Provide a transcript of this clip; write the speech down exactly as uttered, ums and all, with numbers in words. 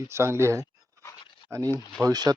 चांगली आहे आणि भविष्यात.